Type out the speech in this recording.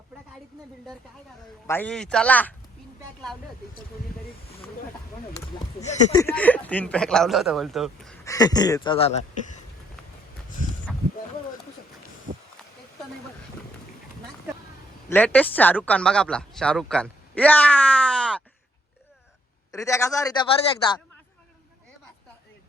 कपडा काढीत नाही बिल्डर, काय करायचं? बाई, चला. तीन पॅक लावले होते इथं कोणीतरी, म्हणून टाकून होते. तीन पॅक लावलं होतं बोलतो, याचा झाला. बरोबर ओळखू शकतो. एक तर नाही बघ. नाच. लेटेस्ट शाहरुख खान बघा आपला शाहरुख खान. या रित्या कसा, रित्या परत एकदा. ए बास्ता.